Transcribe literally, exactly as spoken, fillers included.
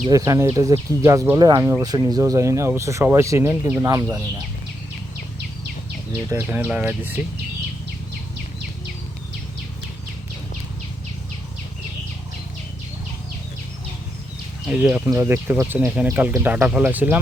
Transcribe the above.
এখানে এটা যে কি গাছ বলে আমি অবশ্য নিজেও জানি না, অবশ্য সবাই চিনেন কিন্তু নাম জানি না। যে এটা এখানে লাগাই দিছি। এই যে আপনারা দেখতে পাচ্ছেন এখানে কালকে ডাটা ফেলাইছিলাম।